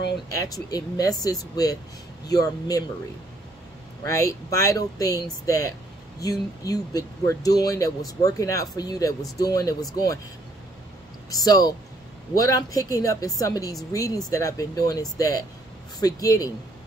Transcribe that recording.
Thrown at you, it messes with your memory, right? Vital things that you were doing, that was working out for you, that was doing, that was going. So what I'm picking up in some of these readings that I've been doing is that forgetting.